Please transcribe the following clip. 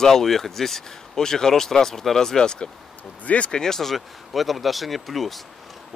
Уехать. Здесь очень хорошая транспортная развязка. Вот здесь, конечно же, в этом отношении плюс.